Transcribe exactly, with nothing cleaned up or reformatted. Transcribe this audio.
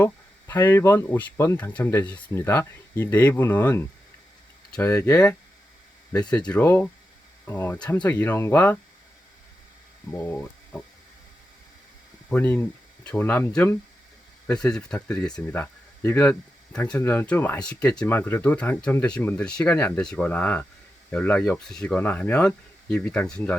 팔 번, 오십 번 당첨되셨습니다. 이 네 분은 저에게 메시지로 어, 참석 인원과 뭐 어, 본인 존함 좀 메시지 부탁드리겠습니다. 예비 당첨자는 좀 아쉽겠지만 그래도 당첨되신 분들이 시간이 안 되시거나 연락이 없으시거나 하면 예비 당첨자.